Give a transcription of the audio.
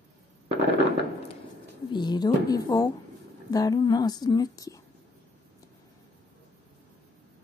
Viro e vou dar um nozinho aqui.